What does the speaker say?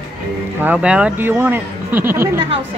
How bad do you want it? Come in the house.